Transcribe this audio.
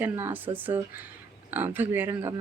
त्यांना असंच भगव्या रंगामध्ये.